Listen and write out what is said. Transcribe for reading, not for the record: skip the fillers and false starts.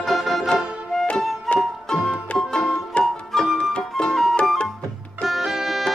(no speech)